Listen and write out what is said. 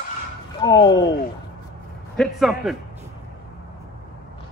Oh, hit something.